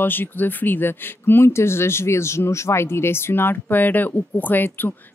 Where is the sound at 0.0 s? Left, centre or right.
Left.